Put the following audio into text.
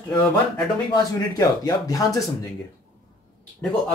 One atomic mass unit क्या होती है, आप ध्यान से समझेंगे। देखो।